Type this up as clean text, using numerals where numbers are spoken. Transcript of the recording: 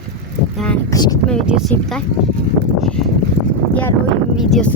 Yani kışkırtma videosu iptal. Diğer oyun videosu.